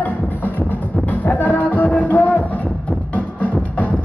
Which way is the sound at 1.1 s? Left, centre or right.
Left.